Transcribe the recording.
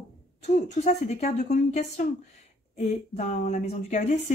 Tout ça, c'est des cartes de communication. Et dans la maison du cavalier, c'est